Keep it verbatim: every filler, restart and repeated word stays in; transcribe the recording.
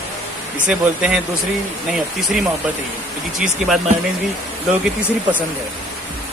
इसे बोलते हैं दूसरी नहीं, अब तीसरी मोहब्बत है ये, क्योंकि चीज़ के बाद मायोनीज भी लोगों की तीसरी पसंद है।